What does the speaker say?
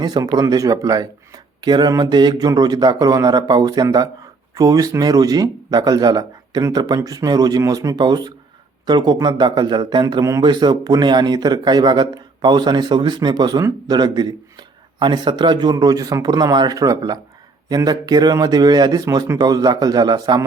संपूर्ण देश व्यापला आहे. केरळमध्ये 1 जून रोजी दाखल होणारा पाऊस यंदा 24 मे रोजी दाखल झाला. त्यानंतर 25 मे रोजी मोसमी पाऊस तळकोकणात दाखल झाला. त्यानंतर मुंबईसह पुणे आणि इतर काही भागात पावसाने 26 मेपासून धडक दिली आणि 17 जून रोजी संपूर्ण महाराष्ट्र व्यापला. यंदा केरळमध्ये वेळेआधीच मोसमी पाऊस दाखल झाला. सामान्य.